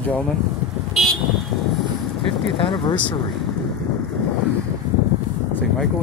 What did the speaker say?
Gentlemen, 50th anniversary. St. Michael.